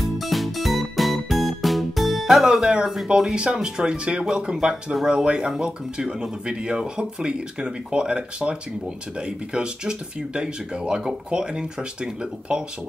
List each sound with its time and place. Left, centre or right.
0.0 s music: centre
2.4 s speech: centre